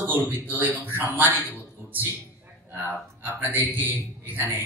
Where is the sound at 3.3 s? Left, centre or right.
Right.